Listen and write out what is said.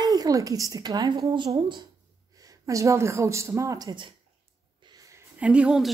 Eigenlijk iets te klein voor onze hond. Maar is wel de grootste maat dit. En die hond is.